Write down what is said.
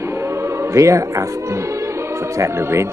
Hver aften fortalte.